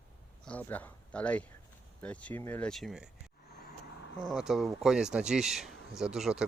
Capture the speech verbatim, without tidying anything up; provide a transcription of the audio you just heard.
Dobra, dalej. Lecimy, lecimy. No to był koniec na dziś. Za dużo tego.